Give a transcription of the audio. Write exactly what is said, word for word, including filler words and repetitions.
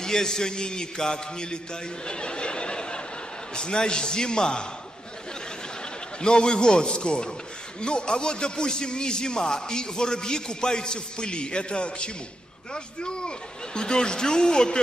Если они никак не летают, значит, зима. Новый год скоро. Ну, а вот, допустим, не зима, и воробьи купаются в пыли. Это к чему? Дождю! К дождю опять.